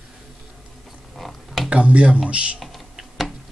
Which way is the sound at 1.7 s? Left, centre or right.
Right.